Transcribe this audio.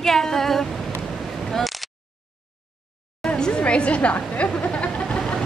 Together. You just raised an octave.